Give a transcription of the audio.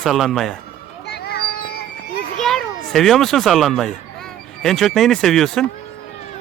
Sallanmaya? Rüzgar. Seviyor musun sallanmayı? En çok neyini seviyorsun?